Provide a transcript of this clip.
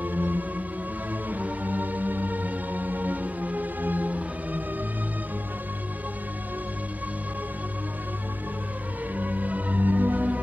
(no speech)